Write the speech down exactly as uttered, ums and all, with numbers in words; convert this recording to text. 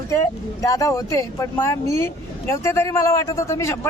होते, दादा होते, पण मा- मी नव्हते तरी मला वाटत होतं मी शंभर.